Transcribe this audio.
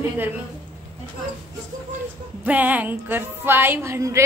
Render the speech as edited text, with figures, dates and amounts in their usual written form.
गर्मी भयंकर 500।